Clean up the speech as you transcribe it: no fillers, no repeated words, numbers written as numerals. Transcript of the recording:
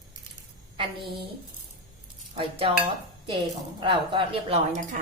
อันนี้ หอยจ้อเจของเราก็เรียบร้อยนะคะ